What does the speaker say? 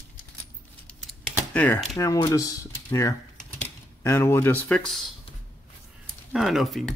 Here, and we'll just fix. I don't know if you